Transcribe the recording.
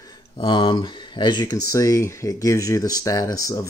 As you can see, it gives you the status of